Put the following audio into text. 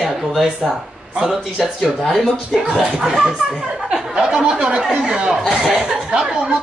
や、小林さん、その T シャツ今日誰も着てこられてないですね。だと思って俺着てんだよ。だと思っ